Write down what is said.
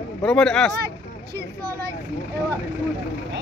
برابر اسب. 40 ساله.